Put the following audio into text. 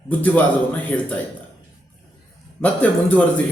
ಬುದ್ಧಿವಾದವನ್ನು ಹೇಳ್ತಾ ಇದ್ದ. ಮತ್ತೆ ಮುಂದುವರೆದು.